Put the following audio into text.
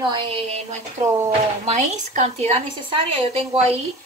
Nuestro maíz, cantidad necesaria. Yo tengo ahí.